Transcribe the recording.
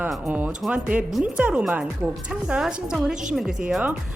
저한테 문자로만 꼭 참가 신청을 해주시면 되세요.